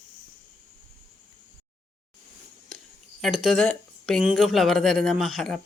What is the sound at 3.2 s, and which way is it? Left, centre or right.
Speech, centre.